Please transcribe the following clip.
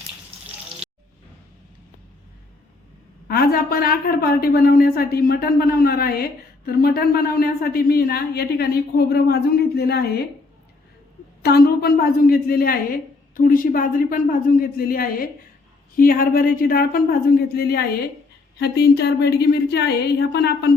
आज आपण आखाड पार्टी बनवण्यासाठी मटण बनवणार आहे. तर मटण बनवण्यासाठी मी ना या ठिकाणी खोबरं भाजून घेतलेलं आहे, तांदूळ पण भाजून घेतलेले आहे, थोडीशी बाजरी पण भाजून घेतलेली आहे, ही हरभऱ्याची डाळ पण भाजून घेतलेली आहे, ह्या 3-4 बेडगी मिरची आहे, ह्या पण आपण.